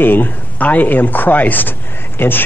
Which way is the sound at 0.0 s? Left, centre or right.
Left.